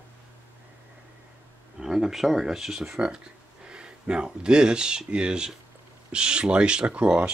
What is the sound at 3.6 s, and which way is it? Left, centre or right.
Speech, centre.